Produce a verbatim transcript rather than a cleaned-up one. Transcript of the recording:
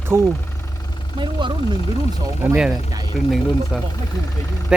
ทู ไม่รู้ว่ารุ่นหนึ่งหรือรุ่นสอง อันเนี้ย ก็ไม่แน่ใจ รุ่นหนึ่งรุ่นสอง บอกไม่ถูกเลยอยู่